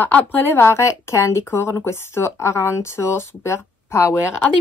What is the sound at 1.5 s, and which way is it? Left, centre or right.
Speech, left.